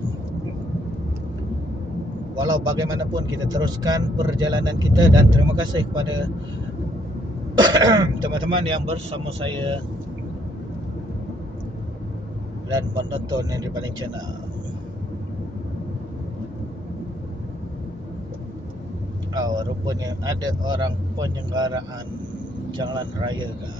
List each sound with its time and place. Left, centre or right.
2.5 s speech: centre
7.5 s speech: centre
13.3 s speech: centre
19.3 s speech: centre